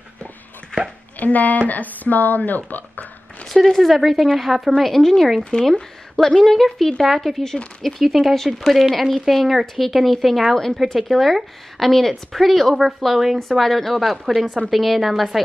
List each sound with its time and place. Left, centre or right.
1.2 s speech: left
3.6 s a woman's voice: centre